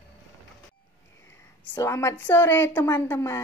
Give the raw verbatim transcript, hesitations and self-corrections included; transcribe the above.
Selamat sore teman-teman.